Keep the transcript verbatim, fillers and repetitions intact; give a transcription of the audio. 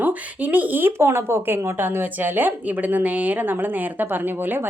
ഇനി ഈ പോണ പോക്ക് എങ്ങോട്ടാന്ന് വെച്ചാൽ ഇവിടുന്ന് നേരെ നമ്മൾ നേരത്തെ പറഞ്ഞ പോലെ.